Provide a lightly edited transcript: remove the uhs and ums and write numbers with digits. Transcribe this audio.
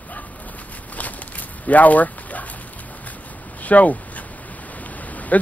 Ja hoor. Zo. Het